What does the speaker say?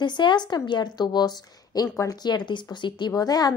¿Deseas cambiar tu voz en cualquier dispositivo de Android?